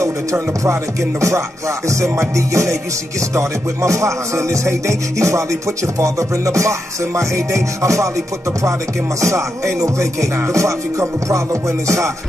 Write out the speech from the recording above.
To turn the product into rock. It's in my DNA, you see it started with my pops. In his heyday, he probably put your father in the box. In my heyday, I probably put the product in my sock. Ain't no vacate, the props become a problem when it's hot.